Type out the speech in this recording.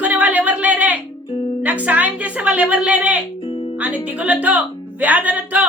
వాళ్ళు ఎవరు లేరే, నాకు సాయం చేసే వాళ్ళు ఎవరు లేరే అని దిగులతో, వేదనతో.